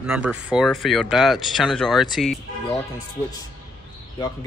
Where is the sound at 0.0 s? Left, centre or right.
Centre.